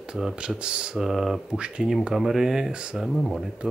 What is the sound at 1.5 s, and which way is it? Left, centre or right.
Speech, centre.